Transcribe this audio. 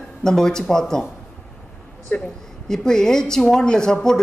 நம்ம வச்சு பார்த்தோம். சரிங்க. இப்போ H1ல சப்போர்ட்.